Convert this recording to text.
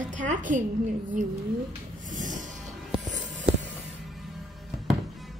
Attacking you.